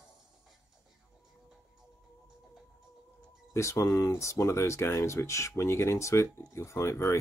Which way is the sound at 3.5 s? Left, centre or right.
Left.